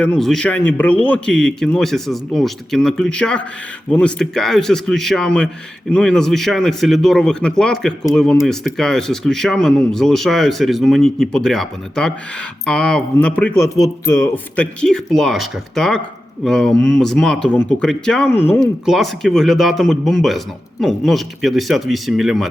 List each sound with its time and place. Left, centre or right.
0.0 s speech: centre